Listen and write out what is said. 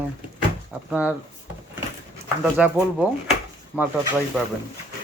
আপনার আমরা যা বলবো মালটা তাই পাবেন।